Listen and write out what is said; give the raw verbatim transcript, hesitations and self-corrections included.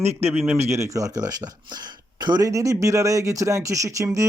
Kesinlikle bilmemiz gerekiyor arkadaşlar. Töreleri bir araya getiren kişi kimdir?